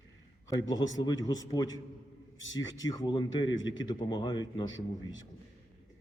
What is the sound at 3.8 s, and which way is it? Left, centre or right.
Speech, centre.